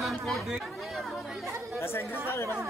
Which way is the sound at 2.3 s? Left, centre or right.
Left.